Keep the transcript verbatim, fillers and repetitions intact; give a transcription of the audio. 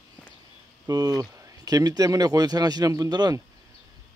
그 개미 때문에 고생하시는 분들은.